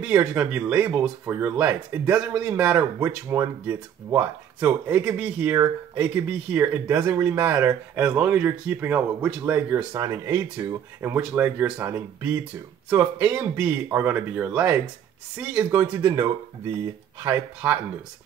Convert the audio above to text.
B are just going to be labels for your legs. It doesn't really matter which one gets what. So A could be here, A could be here. It doesn't really matter as long as you're keeping up with which leg you're assigning A to and which leg you're assigning B to. So if A and B are going to be your legs, C is going to denote the hypotenuse.